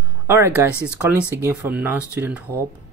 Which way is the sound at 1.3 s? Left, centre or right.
Centre.